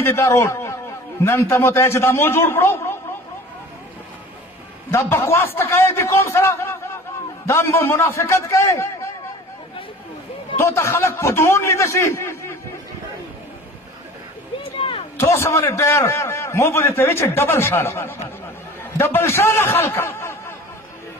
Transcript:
دا روډ نن ته مو ته چې دا مو جوړ کړو، دا بکواس ته کوي د قوم سره، دا منافقت کوي، تو ته خلک په دون لیده شي. تو سمونه ډېر مو به ته وی چې ډبل شاله، ډبل شاله خلک.